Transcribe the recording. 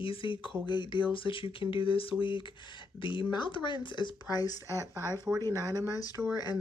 Easy Colgate deals that you can do this week. The mouth rinse is priced at $5.49 in my store, and